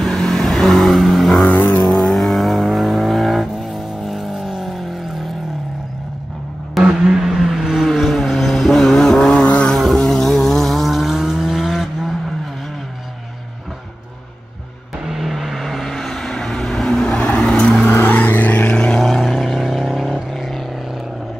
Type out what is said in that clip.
(no speech)